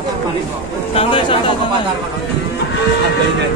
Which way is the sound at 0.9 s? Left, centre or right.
Left.